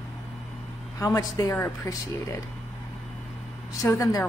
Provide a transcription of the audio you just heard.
how much they are appreciated. Show them their